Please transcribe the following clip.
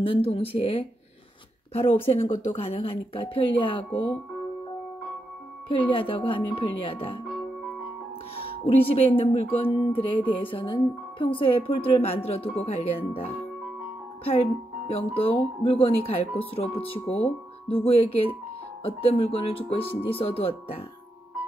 동시에 바로 없애는 것도 가능하니까 편리하다고 하면 편리하다. 우리 집에 있는 물건들에 대해서는 평소에 폴더를 만들어 두고 관리한다. 파일명도 물건이 갈 곳으로 붙이고 누구에게 어떤 물건을 줄 것인지 써두었다.